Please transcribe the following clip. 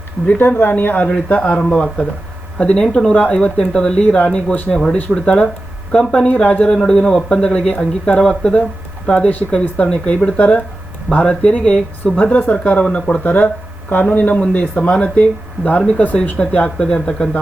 Britain ರಾಣಿಯ ಆಡಳಿತ ಆರಂಭವಾಗ್ತದೆ. 1858ರಲ್ಲಿ ರಾಣಿ ಘೋಷಣೆ ಹೊರಡಿಸಿಬಿಡ್ತಾಳೆ. ಕಂಪನಿ ರಾಜರ ನಡುವಿನ ಒಪ್ಪಂದಗಳಿಗೆ ಅಂಗೀಕಾರವಾಗ್ತದೆ. ಪ್ರಾದೇಶಿಕ ವಿಸ್ತರಣೆ ಕೈ ಬಿಡ್ತಾರೆ. ಭಾರತೀಯರಿಗೆ ಸುಭದ್ರ ಸರ್ಕಾರವನ್ನು ಕೊಡ್ತಾರೆ. ಕಾನೂನಿನ ಮುಂದೆ ಸಮಾನತೆ, ಧಾರ್ಮಿಕ ಸಹಿಷ್ಣುತೆ ಆಗ್ತದೆ ಅಂತಕ್ಕಂಥ.